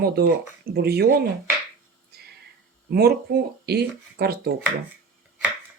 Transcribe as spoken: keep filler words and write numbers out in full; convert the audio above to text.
До бульйону моркву і картоплю.